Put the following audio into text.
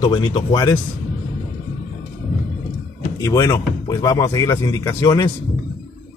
Benito Juárez. Y bueno, pues vamos a seguir las indicaciones.